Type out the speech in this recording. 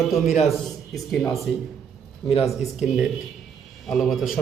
তো মিরাজ স্ক্রিন আছে, Miraj screen net, আলো বাতাস।